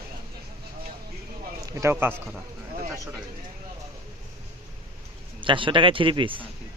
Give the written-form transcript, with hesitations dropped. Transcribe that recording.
এটাও কাজ করা। এটা 400 টাকা। 400 টাকায় থ্রি পিস।